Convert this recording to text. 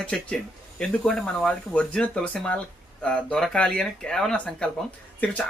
Check చేయండి. ఎందుకంటే మన వాళ్ళకి ఒరిజినల్ తులసి మాల దొరకాలి అని కేవలం సంకల్పం. ఇక్కడ.